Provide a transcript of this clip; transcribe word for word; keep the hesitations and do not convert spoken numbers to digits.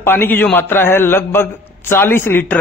पानी की जो मात्रा है लगभग चालीस लीटर।